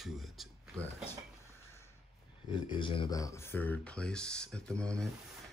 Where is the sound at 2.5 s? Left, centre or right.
Centre.